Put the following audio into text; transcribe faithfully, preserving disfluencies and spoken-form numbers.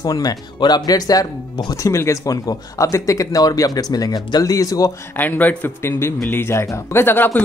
Phone में, और updates यार बहुत ही मिल गए इस फोन को। अब देखते हैं कितने और भी अपडेट्स मिलेंगे, जल्दी इसको एंड्रॉइड फिफ्टीन भी मिल ही जाएगा। तो गाइस अगर आपको।